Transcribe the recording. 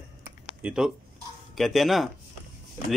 ये तो कहते हैं ना।